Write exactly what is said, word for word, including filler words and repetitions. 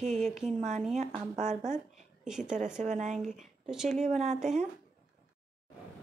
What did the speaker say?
यकीन मानिए आप बार बार इसी तरह से बनाएंगे। तो चलिए बनाते हैं।